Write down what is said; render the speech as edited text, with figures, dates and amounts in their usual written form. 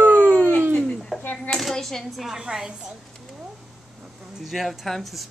Here, congratulations. Here's your prize. Thank you. Did you have time to